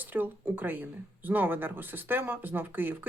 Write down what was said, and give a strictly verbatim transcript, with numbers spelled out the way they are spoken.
Обстріл України. Знову енергосистема, знов Київ.